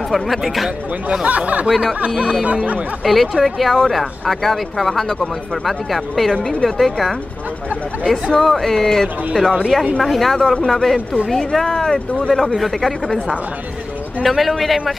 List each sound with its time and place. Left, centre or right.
1.2 s speech: right
3.1 s speech: centre; by 9.5 s left
10.0 s speech: centre
14.2 s speech: centre